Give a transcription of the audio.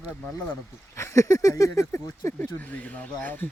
നല്ല തണുപ്പ്, കൈയൊക്കെ കോച്ചി പിടിച്ചോണ്ടിരിക്കുന്നു. അത് ആ.